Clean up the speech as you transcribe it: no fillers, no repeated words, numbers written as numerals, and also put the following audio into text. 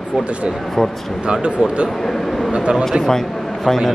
Fourth stage. Fourth stage. Third, fourth, దాని తర్వాత final.